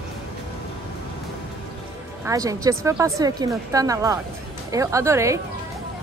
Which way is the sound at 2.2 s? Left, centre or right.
Centre.